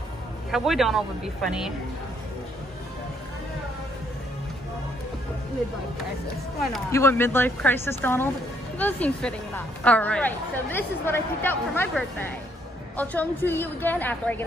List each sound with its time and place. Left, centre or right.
0.5 s a woman's voice: centre
6.7 s a woman's voice: centre